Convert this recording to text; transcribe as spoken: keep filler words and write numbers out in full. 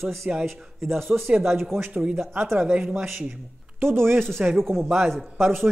Sociais e da sociedade construída através do machismo. Tudo isso serviu como base para o